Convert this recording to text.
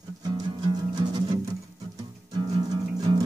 (no speech)